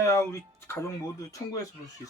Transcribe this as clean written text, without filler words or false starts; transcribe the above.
우리 가족 모두 천국에서 볼 수 있어요.